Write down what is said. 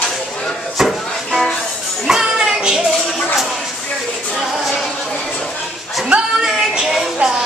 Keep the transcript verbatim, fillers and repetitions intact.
Money came by. Money came by.